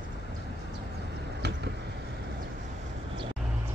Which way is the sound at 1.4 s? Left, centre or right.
Right.